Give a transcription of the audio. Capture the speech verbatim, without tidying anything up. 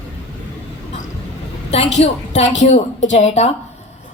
Thank you, thank you ജയേട്ടാ.